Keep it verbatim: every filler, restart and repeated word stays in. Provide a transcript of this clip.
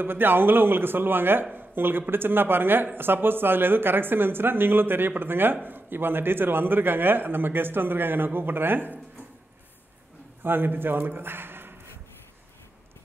பற்றி அவங்களும் உங்களுக்கு சொல்லுவாங்க. உங்களுக்கு பிடிச்சிருந்தா பாருங்கள். சப்போஸ் அதில் எதுவும் கரெக்ஷன் இருந்துச்சுன்னா நீங்களும் தெரியப்படுத்துங்க. இப்போ அந்த டீச்சர் வந்திருக்காங்க, நம்ம கெஸ்ட் வந்திருக்காங்க, நான் கூப்பிடுறேன். வாங்க டீச்சர், வந்துக்க.